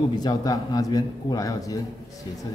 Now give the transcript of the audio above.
比较大，那这边过来要直接写这。